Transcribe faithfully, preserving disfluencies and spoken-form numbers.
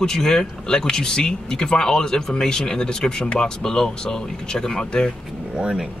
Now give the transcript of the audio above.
What you hear, like what you see, you can find all this information in the description box below, so you can check them out there. Warning.